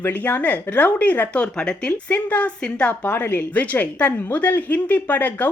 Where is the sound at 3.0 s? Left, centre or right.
Left.